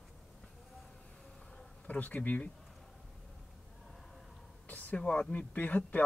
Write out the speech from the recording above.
पर उसकी बीवी, जिससे वो आदमी बेहद प्यार।